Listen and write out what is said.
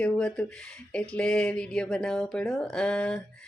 એવું હતું, એટલે વિડીયો બનાવવો પડ્યો.